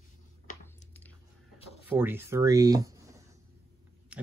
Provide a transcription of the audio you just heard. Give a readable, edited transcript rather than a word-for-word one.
43. I